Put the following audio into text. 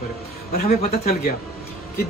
और हमें पता चल गया कि।